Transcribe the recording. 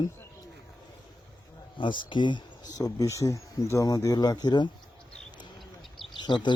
আজকে 24শে জমাদিউল আখিরা, 27।